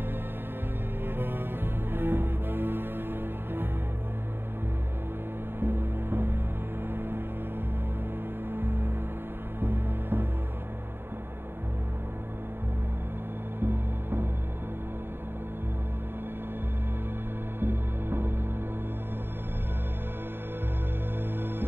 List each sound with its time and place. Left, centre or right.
1.0 s music: right
5.6 s music: right
8.5 s music: right
13.6 s music: right
17.6 s music: right